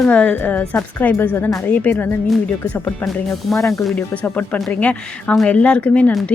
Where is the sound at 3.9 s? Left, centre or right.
Left.